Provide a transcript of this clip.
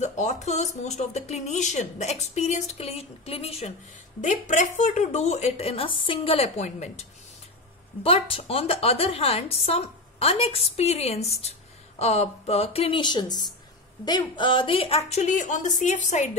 The authors, most of the clinician, the experienced clinician, they prefer to do it in a single appointment. But on the other hand, some unexperienced clinicians, they actually on the safe side,